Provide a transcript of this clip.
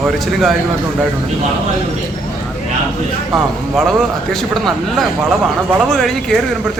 ഉരച്ചിലും കാര്യങ്ങളൊക്കെ ഉണ്ടായിട്ടുണ്ട്. ആ വളവ് അത്യാവശ്യം ഇവിടെ നല്ല വളവാണ്. വളവ് കഴിഞ്ഞ് കയറി വരുമ്പോഴത്തേക്ക്.